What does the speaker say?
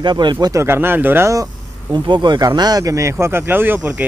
Acá por el puesto de carnada El Dorado, un poco de carnada que me dejó acá Claudio porque